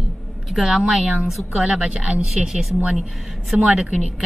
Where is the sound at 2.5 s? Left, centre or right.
Centre.